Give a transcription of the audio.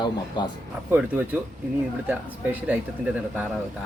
മപ്പാസ് അപ്പോൾ എടുത്തു വെച്ചു. ഇനി ഇവിടുത്തെ സ്പെഷ്യൽ ഐറ്റത്തിന്റെ തന്നെ താറാവ്.